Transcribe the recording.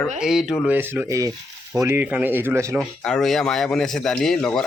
আৰু এইটো লৈ আছিলোঁ, এই হোলীৰ কাৰণে এইটো লৈছিলোঁ। আৰু এয়া মায়ে বনাইছে দালি লগত।